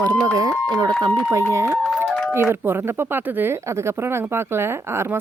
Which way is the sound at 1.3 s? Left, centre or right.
Right.